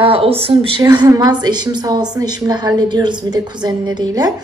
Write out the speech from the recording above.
Olsun, bir şey olmaz. Eşim sağ olsun, eşimle hallediyoruz bir de kuzenleriyle.